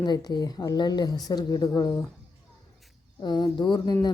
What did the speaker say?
ಐತಿ. ಅಲ್ಲಲ್ಲಿ ಹಸಿರು ಗಿಡಗಳು ದೂರದಿಂದ.